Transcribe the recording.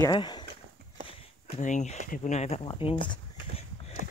Letting people know about light bins.